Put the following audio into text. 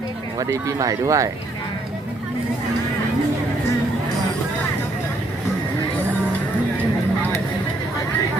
สวัสดีปีใหม่ด้วย